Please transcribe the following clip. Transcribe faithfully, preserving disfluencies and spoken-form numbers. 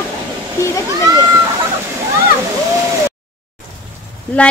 ꯐꯤꯗ ꯀꯤꯖꯩꯌꯦ꯫